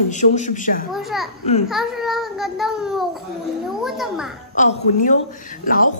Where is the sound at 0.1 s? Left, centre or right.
Left.